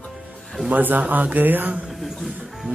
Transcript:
मजा आ गया।